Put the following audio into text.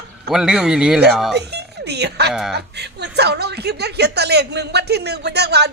มันลืมอีหลีแล้ว ดี เออ มื้อเช้าลงคลิปยังเขียนแตะเลขหนึ่งวันที่ 1 มันยังว่า